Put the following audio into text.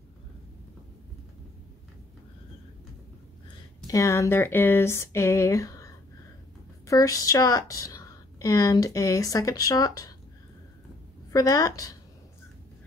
And there is a first shot and a second shot for that.